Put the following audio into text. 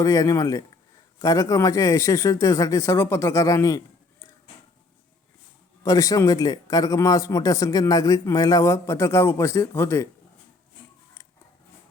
यांनी मानले. कार्यक्रमाच्या यशस्वीतेसाठी सर्व पत्रकारांनी परिश्रम घेतले. कार्यक्रमास मोठ्या संख्येत नागरिक, महिला व पत्रकार उपस्थित होते.